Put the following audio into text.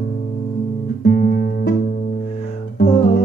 (no speech)